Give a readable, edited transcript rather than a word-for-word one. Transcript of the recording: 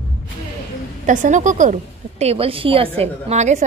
तसं नको करू, टेबल शी असेल मागे.